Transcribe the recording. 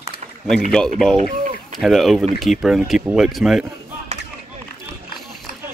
I think he got the ball, headed it over the keeper, and the keeper wiped him out.